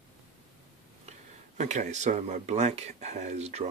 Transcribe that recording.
Okay, so my black has dried.